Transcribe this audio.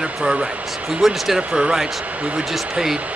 Up for our rights. If we wouldn't stand up for our rights, we would just paid.